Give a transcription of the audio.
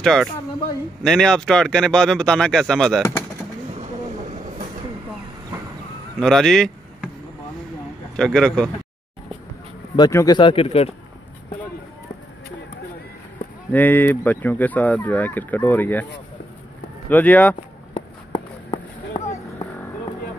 Start. नहीं नहीं, आप स्टार्ट करें, बाद में बताना कैसा मज़ा है। नूरा जी चक रखो। बच्चों के साथ क्रिकेट नहीं, बच्चों के साथ जो है क्रिकेट हो रही है। चलो जी।